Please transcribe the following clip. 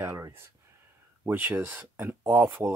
Calories, which is an awful